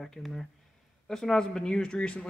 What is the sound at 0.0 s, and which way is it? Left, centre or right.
Speech, centre.